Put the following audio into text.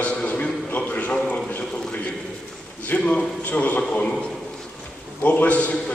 Внесення змін до Державного бюджету України. Згідно цього закону області.